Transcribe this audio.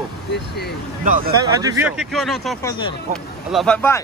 Deixei. Não, adivinha o que o anão tava fazendo? Vai, vai.